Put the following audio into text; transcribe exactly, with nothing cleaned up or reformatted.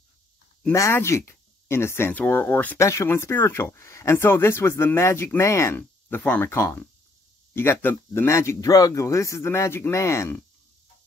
Magic, in a sense, or, or special and spiritual. And so this was the magic man, the pharmakon. You got the, the magic drug, well, this is the magic man.